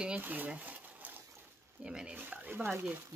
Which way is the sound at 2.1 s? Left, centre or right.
Right.